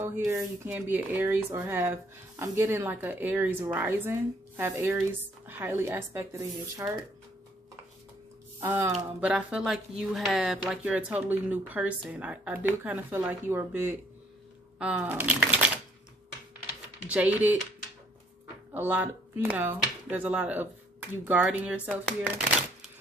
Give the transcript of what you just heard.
Here, you can be an Aries or have, I'm getting like an Aries rising, have Aries highly aspected in your chart. But I feel like you have, like you're a totally new person. I do kind of feel like you are a bit jaded. A lot, you know, there's a lot of you guarding yourself here.